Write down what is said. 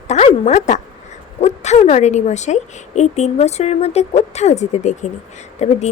তার মাথা কোথাও নড়েনি মশাই, এই 3 বছরের মধ্যে কোথাও যেতে দেখিনি। তবে।